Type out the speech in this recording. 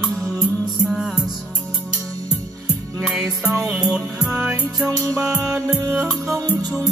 Hương xa xôi. Ngày sau một hai trong ba đứa không chung.